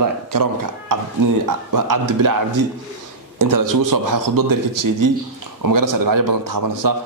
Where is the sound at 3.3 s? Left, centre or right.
Right.